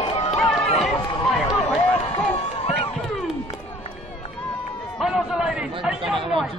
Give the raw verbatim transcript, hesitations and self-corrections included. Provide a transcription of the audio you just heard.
Riding his favourite horse called Blinky. My lords and ladies, a young knight.